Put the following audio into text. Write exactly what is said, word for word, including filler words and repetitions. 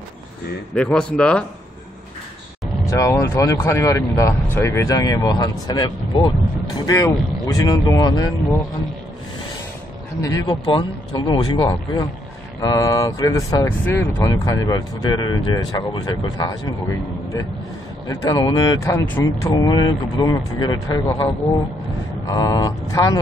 예. 네, 고맙습니다. 자, 오늘 더 뉴 카니발입니다. 저희 매장에 뭐 한 세네, 뭐 두 대 오시는 동안은 뭐 한, 한 일곱 번 정도 오신 것 같고요. 아, 그랜드 스타렉스, 더 뉴 카니발 두 대를 이제 작업을 저희 걸 다 하시는 고객님인데, 일단 오늘 탄 중통을 그 무동력 두 개를 탈거하고, 아, 탄.